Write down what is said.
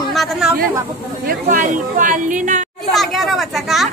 माझं नाव कॉलनी ना. जाग्यावर का?